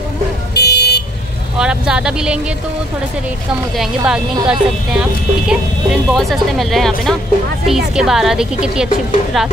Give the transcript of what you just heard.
और आप ज़्यादा भी लेंगे तो थोड़े से रेट कम हो जाएंगे, बार्गेनिंग कर सकते हैं आप, ठीक है। फ्रेंड्स बहुत सस्ते मिल रहे हैं यहाँ पे ना, 30 के 12। देखिए कितनी अच्छी राखी।